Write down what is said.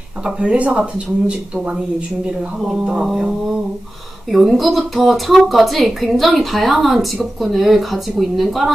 약간 변리사 같은 전문직도 많이 준비를 하고 있더라고요. 연구부터 창업까지 굉장히 다양한 직업군을 가지고 있는 과라는.